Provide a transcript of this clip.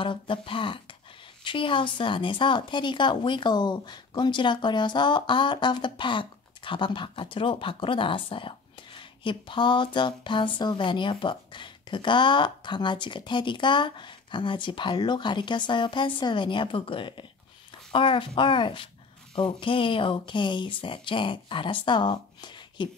Of the pack. Treehouse 안에서 테디가 wiggle, 꿈지락거려서 out of the pack, 가방 바깥으로 밖으로 나왔어요. He pawed the Pennsylvania book. 그가 강아지가 테디가 강아지 발로 가리켰어요. Pennsylvania book을. Arf, arf. Okay, okay, said Jack. 알았어. He